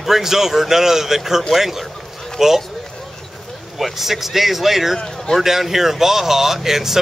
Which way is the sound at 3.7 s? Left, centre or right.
Centre.